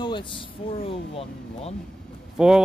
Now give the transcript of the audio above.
No, it's 4011.